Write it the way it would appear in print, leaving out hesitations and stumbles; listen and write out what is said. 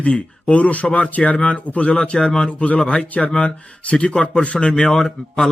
পৌরসভার চেয়ারম্যান, উপজেলা চেয়ারম্যান, উপজেলা vice chairman, city কর্পোরেশনের মেয়র,